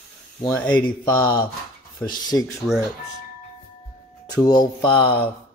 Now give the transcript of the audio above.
185 for 6 reps. 205.